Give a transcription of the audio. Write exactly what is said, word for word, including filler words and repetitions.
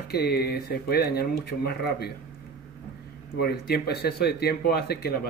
Que se puede dañar mucho más rápido. Por el tiempo, exceso de tiempo hace que la